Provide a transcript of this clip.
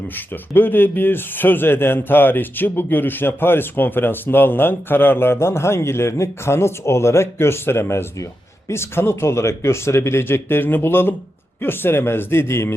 Böyle bir söz eden tarihçi bu görüşüne Paris Konferansı'nda alınan kararlardan hangilerini kanıt olarak gösteremez diyor. Biz kanıt olarak gösterebileceklerini bulalım. Gösteremez dediğimiz